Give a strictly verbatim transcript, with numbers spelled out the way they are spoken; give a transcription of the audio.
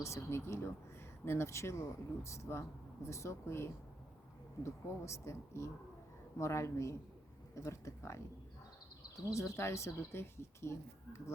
В неділю, не навчило людства високої духовості і моральної вертикалі. Тому звертаюся до тих, які